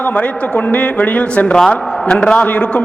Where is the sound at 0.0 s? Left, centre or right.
Left.